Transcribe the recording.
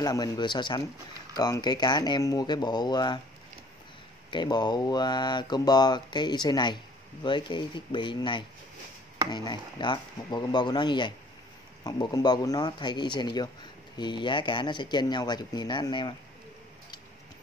Là mình vừa so sánh. Còn kể cả anh em mua cái bộ combo cái IC này với cái thiết bị này này này đó, một bộ combo của nó như vậy, một bộ combo của nó thay cái IC này vô thì giá cả nó sẽ trên nhau vài chục nghìn đó anh em ạ.